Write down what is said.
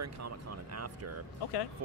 Comic-Con and after. Okay.